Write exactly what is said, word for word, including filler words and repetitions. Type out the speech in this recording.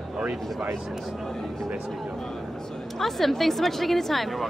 or even devices. You can basically go. Awesome. Thanks so much for taking the time. You're welcome.